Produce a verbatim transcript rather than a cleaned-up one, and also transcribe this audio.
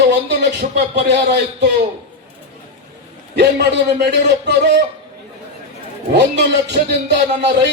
ಒಂದು ಲಕ್ಷ ರೂಪಾಯಿ ಪರಿಹಾರ ಇತ್ತು. ಏನ್ ಮಾಡಿದ್ರು ನಿಮ್ಮ ಯಡಿಯೂರಪ್ಪನವರು? ಒಂದು ಲಕ್ಷದಿಂದ ನನ್ನ ರೈತ.